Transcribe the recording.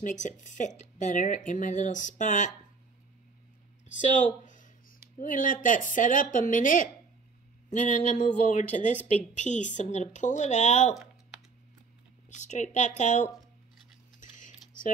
Makes it fit better in my little spot. So we're going to let that set up a minute. Then I'm going to move over to this big piece. I'm going to pull it out, straight back out. So